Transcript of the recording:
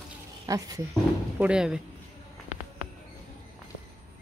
আসছে, পড়ে যাবে।